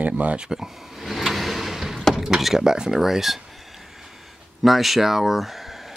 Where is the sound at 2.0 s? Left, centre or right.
Centre.